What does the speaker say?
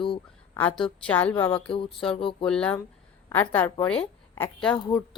আতপ চাল বাবাকে উৎসর্গ করলাম। আর তারপরে একটা।